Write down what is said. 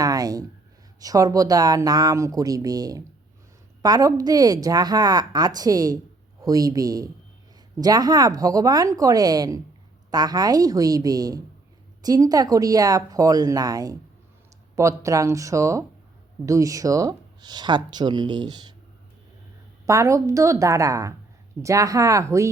নাই, সর্বদা নাম করিবে। প্রারব্ধে যাহা আছে হইবে, যাহা ভগবান করেন তাহাই হইবে, চিন্তা করিয়া ফল নাই। পত্রাংশ 247। প্রারব্ধ দ্বারা যাহা।